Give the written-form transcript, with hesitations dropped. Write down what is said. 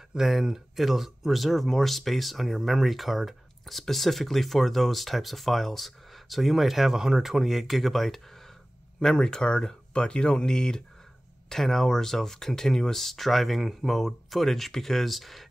then it'll reserve more space on your memory card specifically for those types of files. So you might have a 128 gigabyte memory card, but you don't need 10 hours of continuous driving mode footage because